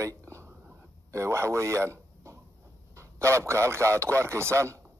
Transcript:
Waxa weeyaan qalabka halka aad ku arkaysaan.